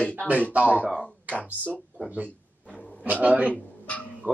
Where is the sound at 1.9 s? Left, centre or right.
Right.